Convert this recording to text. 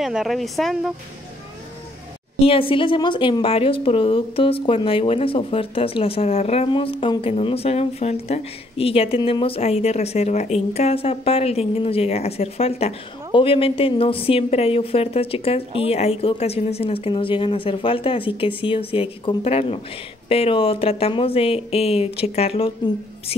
De andar revisando. Y así lo hacemos en varios productos. Cuando hay buenas ofertas las agarramos, aunque no nos hagan falta, y ya tenemos ahí de reserva en casa para el día en que nos llegue a hacer falta. Obviamente no siempre hay ofertas, chicas, y hay ocasiones en las que nos llegan a hacer falta, así que sí o sí hay que comprarlo. Pero tratamos de checarlo.